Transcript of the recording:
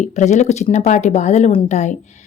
ప్రజలకు చిన్నపాటి బాధలు ఉంటాయి.